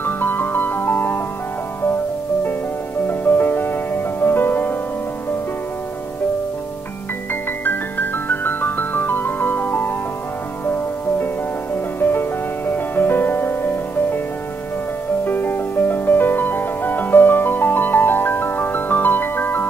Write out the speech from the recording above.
(no speech)